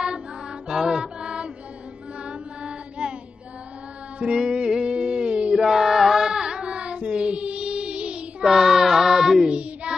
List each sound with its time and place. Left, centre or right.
0.7 s music: centre
2.2 s mantra: right
4.2 s music: right
5.5 s chant: centre; by 8.5 s right
8.5 s music: centre
9.5 s child singing: right